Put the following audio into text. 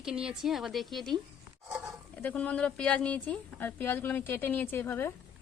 নিয়েছি, একবার দেখিয়ে দিই। দেখুন বন্ধুরা, পেঁয়াজ নিয়েছি, আর পেঁয়াজগুলো আমি কেটে নিয়েছি এভাবে।